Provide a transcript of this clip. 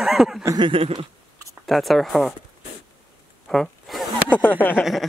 That's our huh. Huh?